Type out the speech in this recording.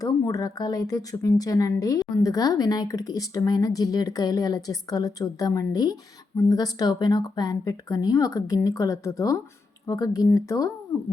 మూడు రకాలైతే చూపించానండి. ముందుగా వినాయకుడికి ఇష్టమైన జిల్లేడికాయలు ఎలా చేసుకోవాలో చూద్దామండి. ముందుగా స్టవ్ పైన ఒక ప్యాన్ పెట్టుకొని ఒక గిన్నె కొలతతో ఒక గిన్నెతో.